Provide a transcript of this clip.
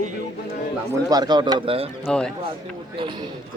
लांबून पारखा वाटत होता. होय.